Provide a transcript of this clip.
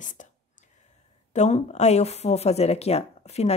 Então, aí eu vou fazer aqui a finalização.